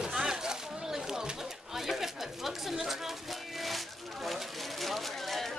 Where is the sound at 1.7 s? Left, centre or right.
Centre.